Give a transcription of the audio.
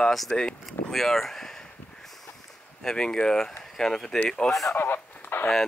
Last day we are having a kind of a day off, and